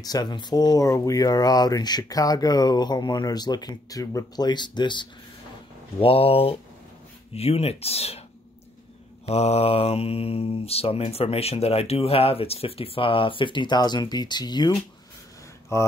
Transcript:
874. We are out in Chicago. Homeowners looking to replace this wall unit. Some information that I do have, it's 50,000 BTU.